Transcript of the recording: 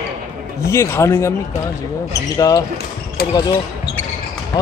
이게 가능합니까? 지금 갑니다. 서브 가죠.